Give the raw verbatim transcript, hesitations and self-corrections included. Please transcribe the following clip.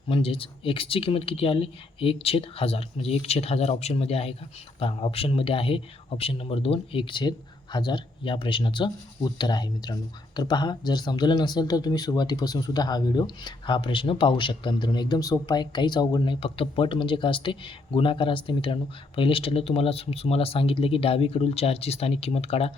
म्हणजेच एक्सची किंमत किती आली? एक छेद हजार. म्हणजे एक छेद हजार ऑप्शनमध्ये आहे का? पहा, ऑप्शनमध्ये आहे. ऑप्शन नंबर दोन, एक छेद हजार या प्रश्नाचं उत्तर आहे मित्रांनो. तर पहा, जर समजलं नसेल तर तुम्ही सुरुवातीपासून सुद्धा हा व्हिडिओ, हा प्रश्न पाहू शकता मित्रांनो. एकदम सोपा आहे, काहीच अवघड नाही. फक्त पट म्हणजे काय असते? गुणाकार असते मित्रांनो. पहिले स्टेपला तुम्हाला तुम्हाला सांगितलं की डावीकडील चारची स्थानिक किंमत काढा.